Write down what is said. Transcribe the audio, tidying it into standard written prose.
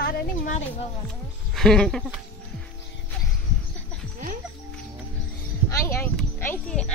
મારે નહીં, મારે બાબાના. અહીં અહીંથી.